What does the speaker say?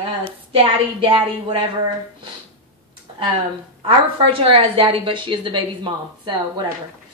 Staddy, daddy, whatever. I refer to her as daddy, but she is the baby's mom, so whatever.